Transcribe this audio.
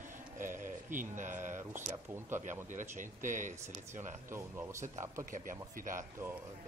In Russia appunto abbiamo di recente selezionato un nuovo setup che abbiamo affidato.